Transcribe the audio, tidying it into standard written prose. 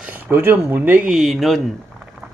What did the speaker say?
요즘 물메기는